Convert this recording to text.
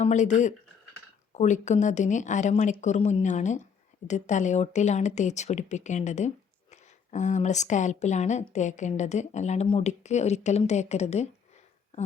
നമ്മളിത് കുളിക്കുന്നതിന് അരമണിക്കൂർ മുന്നാണ് ഇത് തലയോട്ടിലാണ് തേച്ച് പിടിപ്പിക്കേണ്ടത്. നമ്മൾ സ്കാൽപ്പിലാണ് തേക്കേണ്ടത്, അല്ലാണ്ട് മുടിക്ക് ഒരിക്കലും തേക്കരുത്.